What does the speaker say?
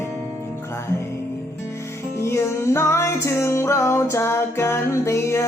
อย่างใคร อย่างน้อยถึงเราจากกันแต่ยัง